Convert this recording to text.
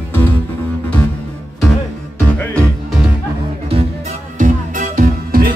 Hey.